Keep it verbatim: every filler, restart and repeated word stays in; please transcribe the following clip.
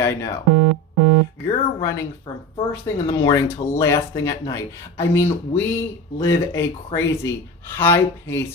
I know. You're running from first thing in the morning to last thing at night. I mean, we live a crazy, high-paced